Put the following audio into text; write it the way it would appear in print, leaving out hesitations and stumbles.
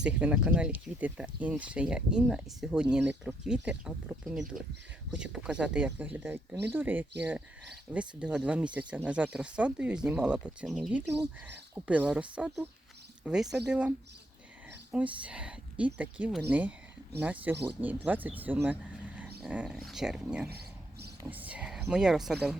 Всіх ви на каналі Квіти та інше, я Інна, і сьогодні не про квіти, а про помідори. Хочу показати, як виглядають помідори, які я висадила 2 місяці назад розсадою, знімала по цьому відео, купила розсаду, висадила. Ось, і такі вони на сьогодні, 27 червня. Ось. Моя розсада.